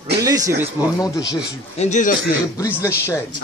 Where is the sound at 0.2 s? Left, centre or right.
Centre.